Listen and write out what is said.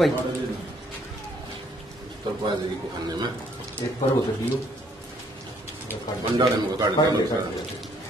भाई। तो पास को खाने में। एक पर हो दियो। अंडा ने काट दिया।